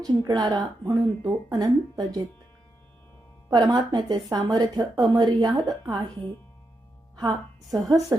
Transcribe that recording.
जिंकणारा म्हणून तो अनंतजित. परमात्म्याचे सामर्थ्य अमर्याद आहे. हा सहस्र.